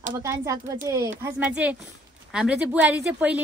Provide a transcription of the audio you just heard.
अब कान्छाको चाहिँ खासमा चाहिँ हाम्रो चाहिँ बुहारी चाहिँ पहिले।